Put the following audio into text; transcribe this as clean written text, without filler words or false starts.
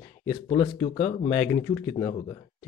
इस plus Q का magnitude कितना होगा।